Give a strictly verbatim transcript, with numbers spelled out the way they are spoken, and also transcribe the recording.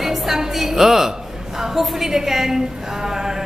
Something. Ah. Uh, hopefully they can uh,